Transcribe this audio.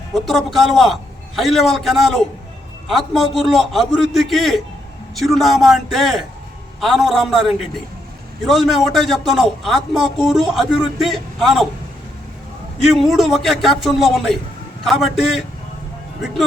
ఉత్తరపు కాలువ, high level canal ఆత్మకూరులో అభివృద్ధికి చిరునామా అంటే ఆనం రామనారాయణ రెడ్డి. ఈరోజు మేము ఒకటే చెప్తున్నాం, ఆత్మకూరు అభివృద్ధి ఆనం, ఈ మూడు ఒకే క్యాప్షన్లో ఉన్నాయి. కాబట్టి విఘ్న.